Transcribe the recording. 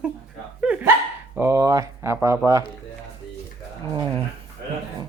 โอ้ย เอาไป ไป